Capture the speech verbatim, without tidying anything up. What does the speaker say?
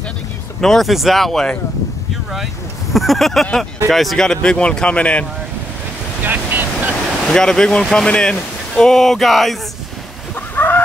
North is that way. You're right. Guys, you got a big one coming in. We got a big one coming in. Oh, guys.